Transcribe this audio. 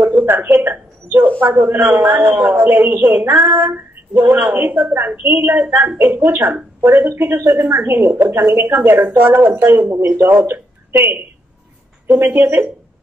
Tu tarjeta. Yo pasó otra semana, yo no le dije nada. Yo, bueno, listo, tranquila, escúchame, por eso es que yo soy de mal genio, porque a mí me cambiaron toda la vuelta de un momento a otro. Sí. ¿Tú me entiendes?